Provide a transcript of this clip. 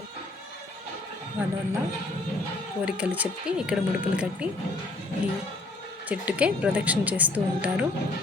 వాళ్ళ వాళ్ళ కోరికలు చెప్పి ఇక్కడ ముడుపులు కట్టి ఈ చెట్టుకే ప్రదక్షిణ చేస్తూ ఉంటారు.